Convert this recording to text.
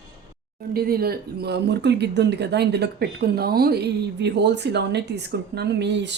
ఇది మురుకులు గిద్దు ఉంది కదా, ఇందులోకి పెట్టుకుందాం. ఇవి హోల్స్ ఇలా ఉన్నాయి తీసుకుంటున్నాను. మీ